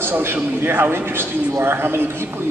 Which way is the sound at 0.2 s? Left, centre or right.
Right.